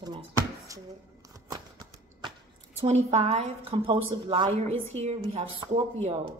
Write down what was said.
25, compulsive liar is here. We have Scorpio.